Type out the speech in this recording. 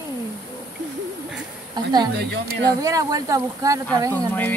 Hasta lo hubiera vuelto a buscar otra vez en el río.